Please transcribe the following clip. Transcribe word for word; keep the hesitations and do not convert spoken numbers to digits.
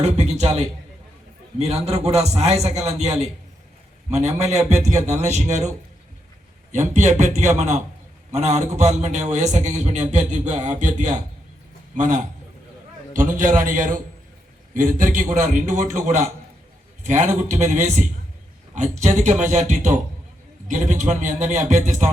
నడుం బిగించాలి. మీరందరూ కూడా సహాయ సహకారాలు అందియాలి. మన ఎమ్మెల్యే అభ్యర్థిగా ధనలక్ష్మి గారు, ఎంపీ అభ్యర్థిగా మన మన Araku parliament YSR Congress party MP అభ్యర్థిగా అభ్యర్థిగా మన తనుజారాణి గారు, వీరిద్దరికీ కూడా రెండు ఓట్లు కూడా ఫ్యాన్ గుర్తు మీద వేసి అత్యధిక మెజార్టీతో గెలిపించమని మీ అందరినీ అభ్యర్థిస్తా.